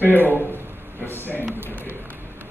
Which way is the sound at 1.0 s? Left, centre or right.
Left.